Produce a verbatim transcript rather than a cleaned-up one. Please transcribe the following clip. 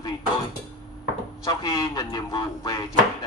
Vị tôi. Sau khi nhận nhiệm vụ về chỉ huy.